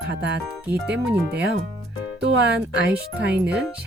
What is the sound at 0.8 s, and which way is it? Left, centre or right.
Speech, centre.